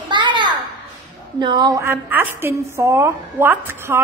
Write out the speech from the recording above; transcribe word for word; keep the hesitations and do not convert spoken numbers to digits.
No, I'm asking for what color.